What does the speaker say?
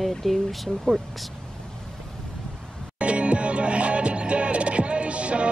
Do some horks.